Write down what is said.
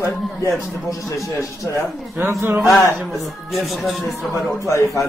Nie wiem, czy ty pożyczysz jeszcze, nie? Ja na tym rowerze nie mogę. Nie, to z roweru, tutaj jechałem.